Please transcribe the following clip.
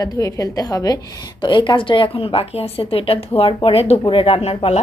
ধুয়ে ফেলতে হবে। তো এই কাজটাই এখন বাকি আছে। তো এটা ধোয়ার পরে দুপুরে রান্নার পালা।